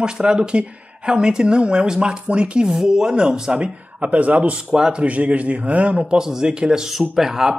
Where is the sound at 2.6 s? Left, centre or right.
Centre; by 4.6 s right.